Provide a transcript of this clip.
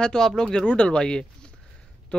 है तो आप लोग ज़रूर डलवाइए। तो।